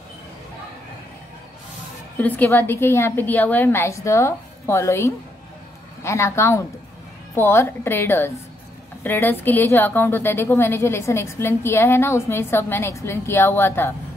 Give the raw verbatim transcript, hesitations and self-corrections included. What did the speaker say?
फिर उसके बाद देखिए, यहाँ पे दिया हुआ है, match the following. An account for traders. Traders के लिए जो अकाउंट होता है, देखो, मैंने जो लेसन एक्सप्लेन किया है ना, उसमें सब मैंने एक्सप्लेन किया हुआ था।